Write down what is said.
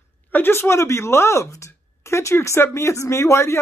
I just want to be loved. Can't you accept me as me? Why do you